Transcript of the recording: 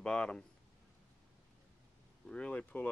Bottom. Really pull